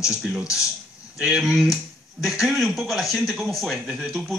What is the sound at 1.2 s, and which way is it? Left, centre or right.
Speech, centre.